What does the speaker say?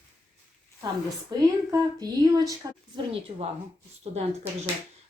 Там, де спинка, пілочка. Зверніть увагу, студентка вже.